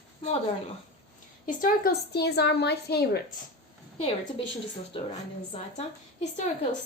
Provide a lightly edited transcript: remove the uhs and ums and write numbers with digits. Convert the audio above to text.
Modern mı? Historical cities are my favorite. Favorite'ı 5. sınıfta öğrendiniz zaten. Historical.